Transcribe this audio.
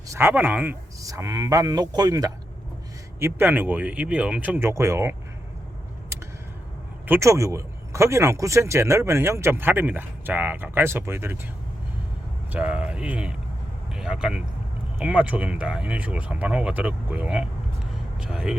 4번은 3반 노코입니다. 입변이고 입이 엄청 좋고요. 두 촉이고요. 크기는 9cm, 넓이는 0.8입니다. 자, 가까이서 보여드릴게요. 자, 이 약간 엄마촉입니다. 이런 식으로 3반호가 들었고요. 자, 여기.